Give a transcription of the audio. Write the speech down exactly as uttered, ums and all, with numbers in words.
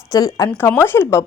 And commercial.